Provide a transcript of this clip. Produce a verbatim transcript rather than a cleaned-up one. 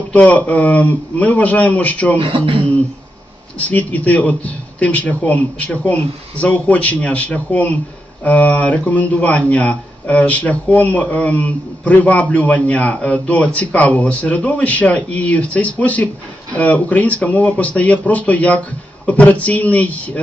Тобто ми вважаємо, що слід іти от тим шляхом, шляхом заохочення, шляхом рекомендування, шляхом приваблювання до цікавого середовища, і в цей спосіб українська мова постає просто як операційний.